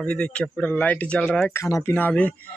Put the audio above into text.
अभी देखिए पूरा लाइट जल रहा है, खाना पीना अभी।